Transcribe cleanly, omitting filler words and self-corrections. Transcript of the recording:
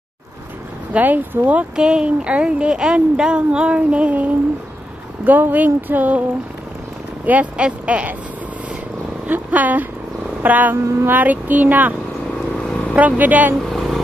Guys, walking early in the morning, going to SSS from Marikina, Providence.